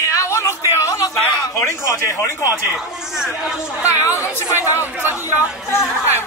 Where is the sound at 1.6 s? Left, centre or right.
Left.